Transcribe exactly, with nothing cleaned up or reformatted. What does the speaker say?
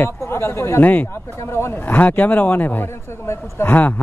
नहीं, आपका camera on है? हाँ कैमरा ऑन है भाई। मैं कुछ हाँ।